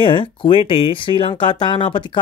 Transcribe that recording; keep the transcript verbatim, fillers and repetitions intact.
එය කුවේටයේ ශ්‍රී ලංකා තානාපති.